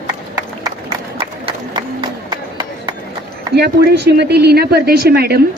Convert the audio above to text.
यापुढे श्रीमती लीना परदेशी मॅडम.